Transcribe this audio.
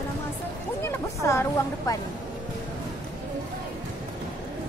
Punyalah besar ruang depan ni.